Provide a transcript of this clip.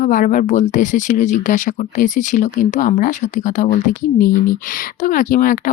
বারবার বলতে এসেছিলো, জিজ্ঞাসা করতে এসেছিলো, কিন্তু আমরা সত্যি কথা বলতে কি নিইনি। তো কাকিমা একটা।